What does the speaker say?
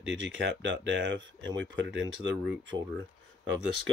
digicap.dav, and we put it into the root folder of the scope.